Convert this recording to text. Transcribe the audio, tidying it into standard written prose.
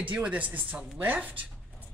Deal with this is to lift.